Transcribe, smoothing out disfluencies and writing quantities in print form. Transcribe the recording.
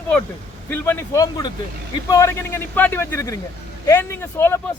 போட்டு ஃபில் பண்ணி ஃபார்ம் கொடுத்து இப்போ வரைக்கும் நீங்க நிப்பாட்டி வச்சிருக்கிறீங்க. ஏன் நீங்க சோழ?